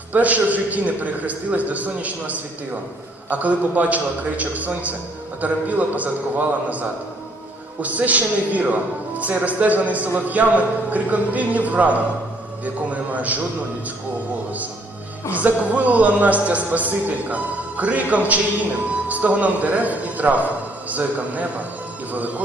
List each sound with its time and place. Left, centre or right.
0.1 s a man's voice: right
15.3 s a man's voice: right